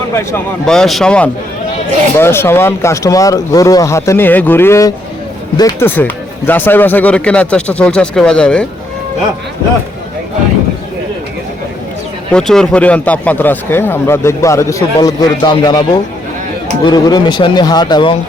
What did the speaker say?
বয়স সমান, বয়স সমান। কাস্টমার গরু হাতে নিয়ে ঘুরিয়ে দেখতেছে, যাচাই বাছাই করে কেনার চেষ্টা চলছে আজকে বাজারে। প্রচুর পরিমাণ তাপমাত্রা আজকে। আমরা দেখবো আরো কিছু বলদ গরুর দাম জানাবো। ঘুরে ঘুরে মিশানি হাট এবং।